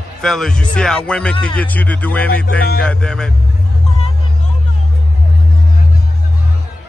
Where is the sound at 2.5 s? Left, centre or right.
Left.